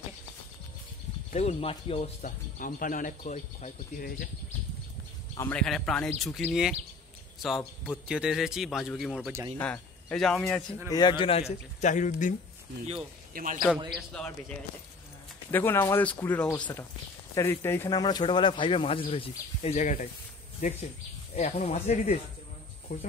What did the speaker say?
দেখুন মাঠ কি অবস্থা, আমফানে অনেক ক্ষয়ক্ষতি হয়েছে। আমরা এখানে প্রাণের ঝুঁকি নিয়ে সব ভর্তি হতে এসেছি, বাঁচবো কি মরবো জানি না। হ্যাঁ, এই যে আমি আছি, এই একজন আছে জাহিরুদ্দিন। এই মালটা মরে গেছিল, আবার বেঁচে গেছে। দেখুন আমাদের স্কুলের অবস্থাটা চারিদিকটা। এইখানে আমরা ছোটবেলায় ফাইভে মাছ ধরেছি এই জায়গাটায়, দেখছেন? এখনো মাছ আছে বিদেশ।